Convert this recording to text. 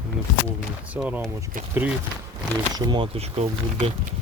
Не повні. Ця рамочка 3. Якщо маточка буде.